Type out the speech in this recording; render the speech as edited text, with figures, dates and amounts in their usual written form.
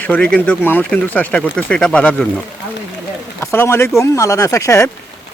সরিয়ে কিন্তু মানুষ কিন্তু চেষ্টা করতেছে এটা বাঁধার জন্য। আসসালামু আলাইকুম মাওলানা ইসহাক সাহেব।